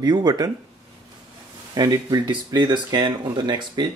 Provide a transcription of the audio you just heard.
View button and it will display the scan on the next page.